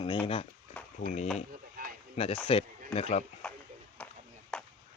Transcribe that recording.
นี้นะพรุ่งนี้ น่าจะเสร็จนะครับ